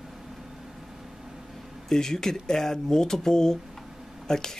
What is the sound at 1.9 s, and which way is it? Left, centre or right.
Speech, centre.